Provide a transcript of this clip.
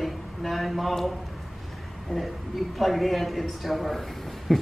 9 model, and you plug it in, it'd still work.